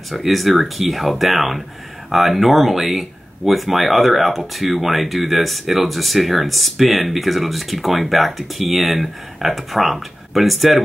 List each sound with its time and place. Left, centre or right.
0.1 s speech: centre